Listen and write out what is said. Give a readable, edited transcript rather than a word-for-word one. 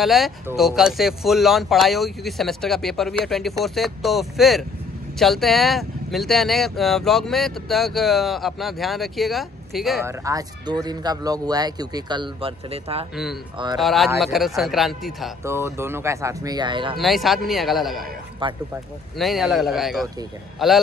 है। तो कल से फुल ऑन पढ़ाई होगी क्योंकि सेमेस्टर का पेपर भी है 24 से। तो फिर चलते हैं, मिलते हैं नए ब्लॉग में, तब तक अपना ध्यान रखिएगा, ठीक है। और आज 2 दिन का ब्लॉग हुआ है क्योंकि कल बर्थडे था और आज मकर संक्रांति था, तो दोनों का साथ में ही आएगा। नहीं, साथ में नहीं आएगा, अलग अलग आएगा। Part 2 part 1 नहीं, अलग अलग आएगा। तो ठीक है, अलग।